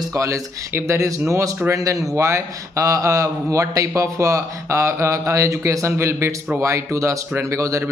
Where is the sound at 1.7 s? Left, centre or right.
Right.